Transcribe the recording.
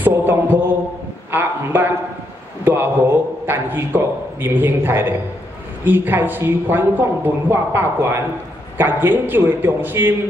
苏东坡也毋捌赖和陈希国、林兴泰咧。伊开始反抗文化霸权，共研究的重心。